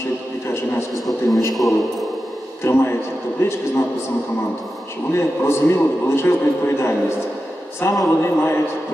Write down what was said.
Дитячо-юнацької спортивної школи тримають таблички з надписами команд, щоб вони розуміли величезну відповідальність. Саме вони мають.